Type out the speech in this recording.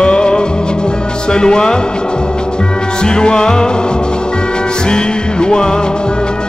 Comme c'est loin, si loin, si loin.